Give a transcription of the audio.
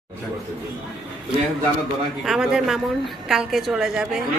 তুমি এখন জানো তো না কি আমাদের মামুন কালকে চলে যাবে।